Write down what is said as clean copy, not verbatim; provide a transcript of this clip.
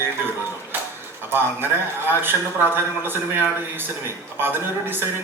ചെയ്യേണ്ടി വരുമല്ലോ. അപ്പൊ അങ്ങനെ ആക്ഷന് പ്രാധാന്യമുള്ള സിനിമയാണ് ഈ സിനിമയും. അപ്പൊ അതിനൊരു ഡിസൈനിങ്.